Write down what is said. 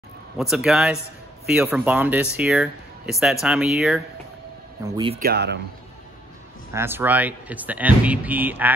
What's up, guys? Theo from Bomb Disc here. It's that time of year, and we've got them. That's right, it's the MVP.